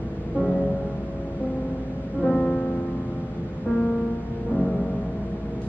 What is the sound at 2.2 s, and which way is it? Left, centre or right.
Music, left.